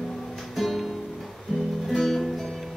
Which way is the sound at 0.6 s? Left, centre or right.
Centre.